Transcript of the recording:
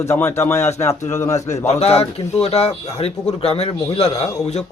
জামাই টামাই আসলে, আত্মীয় স্বজন আসলে ভালো চাল। দাদা, কিন্তু এটা হাড়িপুকুর গ্রামের মহিলারা অভিযোগ।